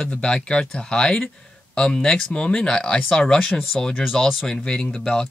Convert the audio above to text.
The backyard to hide. Next moment, I saw Russian soldiers also invading the balcony.